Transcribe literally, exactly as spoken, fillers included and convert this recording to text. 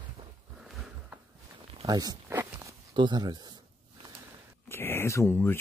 아이씨, 또 사라졌어. 계속 우물.